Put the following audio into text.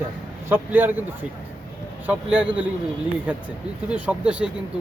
সব প্লেয়ার কিন্তু ফিট, সব প্লেয়ার কিন্তু লিগে খেলছে। পৃথিবীর সব দেশেই কিন্তু।